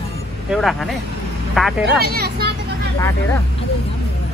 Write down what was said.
एउटा खाने काटेर काटेर।